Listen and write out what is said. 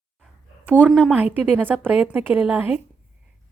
पूर्ण माहिती देण्याचा प्रयत्न केलेला आहे.